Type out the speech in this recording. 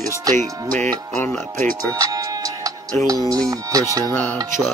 Your statement on that paper. The only person I trust.